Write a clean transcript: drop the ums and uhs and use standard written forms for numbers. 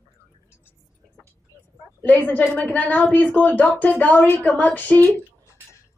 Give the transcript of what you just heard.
Ladies and gentlemen, can I now please call Dr. Gauri Kamakshi?